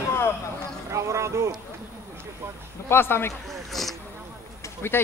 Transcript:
Bravo, Radu! După asta, mic. Uite.